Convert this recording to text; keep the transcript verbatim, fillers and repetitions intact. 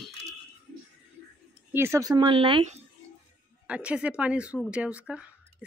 ये सब सामान लाएं, अच्छे से पानी सूख जाए उसका।